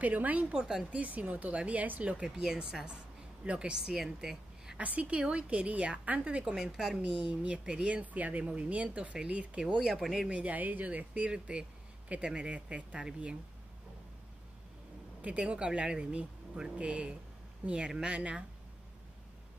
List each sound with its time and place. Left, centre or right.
0.0 s speech: right
0.6 s speech: centre
0.8 s speech: right
2.3 s speech: centre
3.4 s speech: right
3.7 s a woman's voice: centre
4.7 s speech: right
6.5 s speech: centre
7.0 s speech: centre
8.0 s speech: right
9.8 s speech: centre
10.2 s speech: right
15.2 s speech: right